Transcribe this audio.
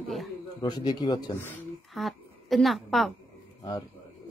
রশি দিয়ে কি পাচ্ছেন? হাত না, পাও। আর?